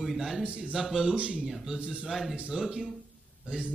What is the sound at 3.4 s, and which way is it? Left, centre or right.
Speech, right.